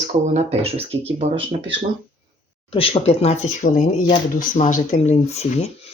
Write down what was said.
Обов'язково напишу, скільки борошна пішло. Пройшло 15 хвилин, і я буду смажити млинці.